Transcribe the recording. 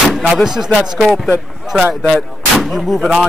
Now this is that scope that you move it on.